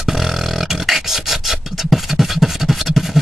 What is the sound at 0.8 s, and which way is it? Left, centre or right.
Filing, centre.